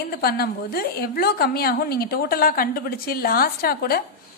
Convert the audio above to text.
பண்ணும்போது எவ்வளோ கம்மியாகும் நீங்கள் டோட்டலாக கண்டுபிடிச்சி லாஸ்ட்டாக கூட.